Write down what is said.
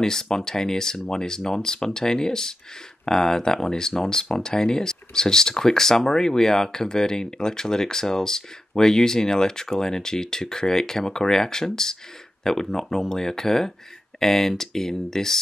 One is spontaneous and one is nonspontaneous. That one is nonspontaneous. So just a quick summary, we are converting electrolytic cells. We're using electrical energy to create chemical reactions that would not normally occur. And in this